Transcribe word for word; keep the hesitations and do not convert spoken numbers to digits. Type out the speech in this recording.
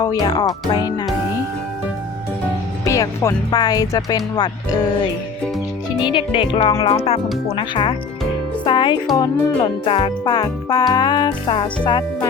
อย่าออกไปไหน เปียกฝนไปจะเป็นหวัดเอย ทีนี้เด็กๆลองร้องตามคุณครูนะคะ สายฝนหล่นจากฟากฟ้าสาดซัดมา